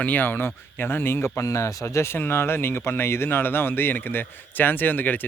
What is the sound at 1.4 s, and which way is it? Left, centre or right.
Speech, left.